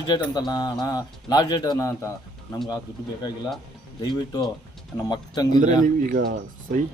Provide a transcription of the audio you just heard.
Date ಅಂತಲ್ಲ ಅಣ್ಣ, last date ಅಣ್ಣ ಅಂತ. ನಮ್ಗೆ ಆ ದುಡ್ಡು ಬೇಕಾಗಿಲ್ಲ. ದಯವಿಟ್ಟು ನಮ್ಮ ಅಕ್ಕ ತಂಗಿ. ಅಂದರೆ ನೀವು ಈಗ ಸೈಟ್.